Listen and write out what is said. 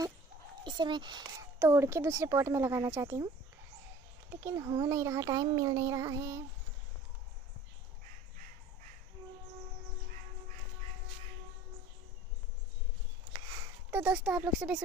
इसे मैं तोड़ के दूसरे पॉट में लगाना चाहती हूँ, लेकिन हो नहीं रहा, टाइम मिल नहीं रहा है। तो दोस्तों आप लोग सुबह।